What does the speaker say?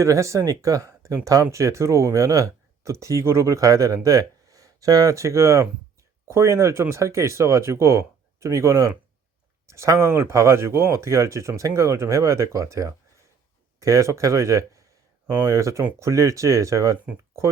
를 했으니까 지금 다음 주에 들어오면은 또 D그룹을 가야 되는데, 제가 지금 코인을 좀 살 게 있어 가지고 좀 이거는 상황을 봐가지고 어떻게 할지 좀 생각을 좀 해봐야 될 것 같아요. 계속해서 이제 여기서 좀 굴릴지 제가 코인.